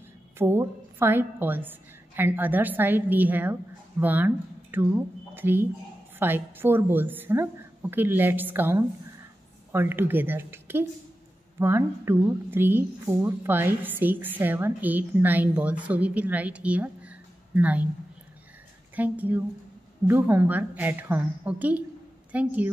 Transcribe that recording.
4, 5 balls. And other side we have 1, 2, 3, 5, 4 balls, है ना? Okay, let's count all together. ठीक है, 1, 2, 3, 4, 5, 6, 7, 8, 9 balls. So we will write here 9. Thank you. Do homework at home. Okay, thank you.